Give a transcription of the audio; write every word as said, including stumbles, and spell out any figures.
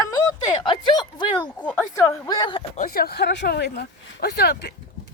Оцю вилку, ось, о, буде ось о, хорошо видно. Ось о, пі-